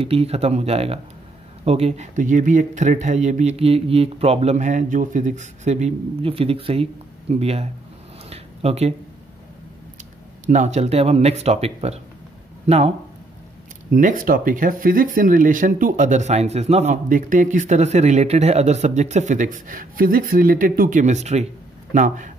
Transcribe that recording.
ही खत्म हो जाएगा। ओके, तो ये भी एक थ्रेट है, ये भी एक प्रॉब्लम है जो फिजिक्स से ही दिया है। ओके, now चलते हैं अब हम नेक्स्ट टॉपिक पर। Now next topic है physics in relation to other sciences. Now देखते हैं किस तरह से रिलेटेड है अदर सब्जेक्ट से physics. Physics related to chemistry. Now